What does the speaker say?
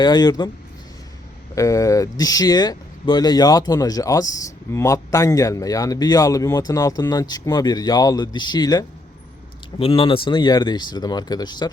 Ayırdım. Dişiye böyle yağ tonajı az, mattan gelme. Yani bir yağlı bir matın altından çıkma bir yağlı dişiyle bunun anasını yer değiştirdim arkadaşlar.